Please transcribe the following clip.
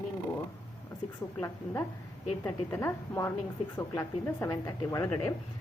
6 ಓ ಕ್ಲಾಕ್ನಿಂದ 8:30 ತನಕ, ಮಾರ್ನಿಂಗ್ 6 ಓ ಕ್ಲಾಕ್ನಿಂದ 7:30 ಒಳಗಡೆ.